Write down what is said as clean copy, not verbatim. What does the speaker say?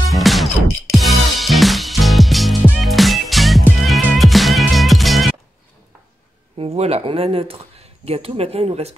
Donc voilà, on a notre gâteau. Maintenant, il nous reste